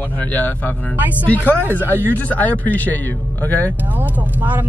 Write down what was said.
100, yeah, 500. Because I appreciate you, okay? No, that's a lot of